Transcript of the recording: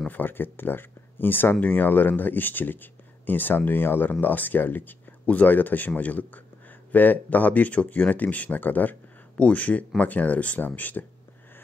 Fark ettiler. İnsan dünyalarında işçilik, insan dünyalarında askerlik, uzayda taşımacılık ve daha birçok yönetim işine kadar bu işi makineler üstlenmişti.